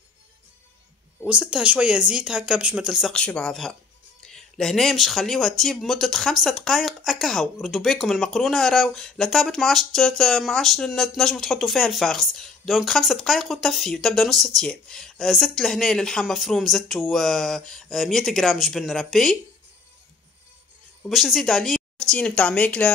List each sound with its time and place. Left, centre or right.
1.2 s speech: centre
21.1 s speech: centre